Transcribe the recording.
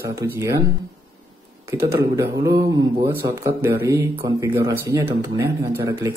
Saat ujian, kita terlebih dahulu membuat shortcut dari konfigurasinya teman-teman ya, dengan cara klik.